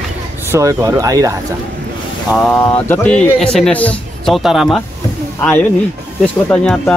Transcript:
सहयोगहरू आइरहेछ। जति एसएनएस चौतारामा आयो नि, त्यसको त यहाँ त।